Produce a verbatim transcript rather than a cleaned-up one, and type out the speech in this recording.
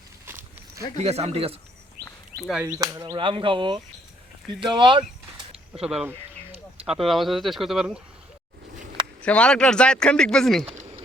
ঠিক আছে, আম ঠিক আছে। গাইস, এখন আমরা আম খাবো। জিন্দাবাদ। অসাধারণ, আপনারা আমার সাথে টেস্ট করতে পারেন। সে মারেকটার জায়েদ খান ঠিক বুঝনি।